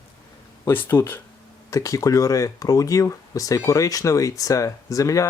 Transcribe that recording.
Ось тут такі кольори проводів, ось цей коричневий — це земля.